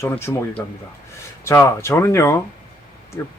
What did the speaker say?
저는 주목이 갑니다. 자, 저는요.